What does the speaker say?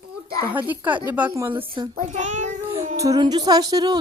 Daha dikkatli bakmalısın. Bacakları Turuncu saçları.